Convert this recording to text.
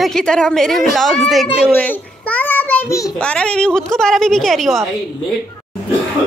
की तरह मेरे व्लॉग्स देखते हुए। पारा बेबी, खुद को पारा बेबी कह रही हो आप?